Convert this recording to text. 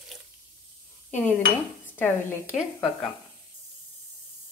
ഇനി ഇതിനെ സ്റ്റവിലേക്ക് വെക്കാം.